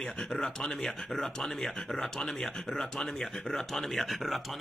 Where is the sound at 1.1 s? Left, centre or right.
Centre.